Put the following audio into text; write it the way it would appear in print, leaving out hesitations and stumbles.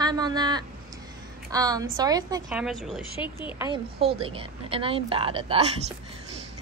Time on that. Sorry if my camera's really shaky. I am holding it and I am bad at that.